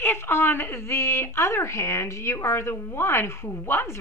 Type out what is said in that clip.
If, on the other hand, you are the one who was